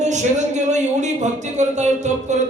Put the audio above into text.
शरण गेलो, एवढी भक्ती करत आहे, तप करत.